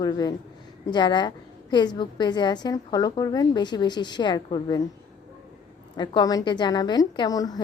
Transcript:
করবেন। যারা ফেসবুক পেজে আছেন ফলো করবেন, বেশি বেশি শেয়ার করবেন আর কমেন্টে জানাবেন কেমন।